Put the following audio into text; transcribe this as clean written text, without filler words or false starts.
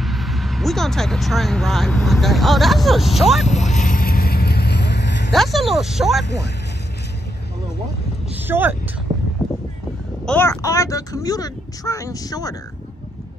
We're gonna take a train ride one day. Oh, that's a short one. That's a little short one. A little what? Short. Or are the commuter trains shorter?